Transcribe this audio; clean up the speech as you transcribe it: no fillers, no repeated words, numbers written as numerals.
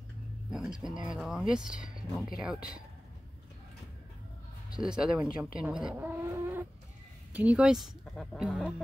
That one's been there the longest. It won't get out. So this other one jumped in with it. Can you guys?